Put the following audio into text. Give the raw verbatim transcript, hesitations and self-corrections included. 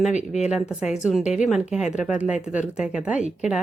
వేలంత size ఉండేవి మనకి హైదరాబాద్లో అయితే దొరుకుతాయి కదా. ఇక్కడ.